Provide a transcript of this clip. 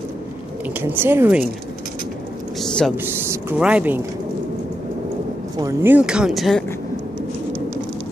And considering subscribing for new content.